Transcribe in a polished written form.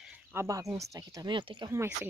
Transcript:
A bagunça tá aqui também, eu tenho que arrumar isso aqui.